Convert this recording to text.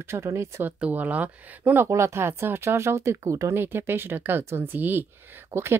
Cho đó này chua tua lo nó cũng là thả cho rau từ củ đó này thiết bé sẽ được cỡ chuẩn gì. Của khi.